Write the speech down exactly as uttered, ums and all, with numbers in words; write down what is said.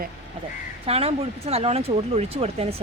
അതെ, ചാണകം പുളിപ്പിച്ച് നല്ലോണം ചുവട്ടിൽ ഒഴിച്ചു കൊടുത്തതിന്.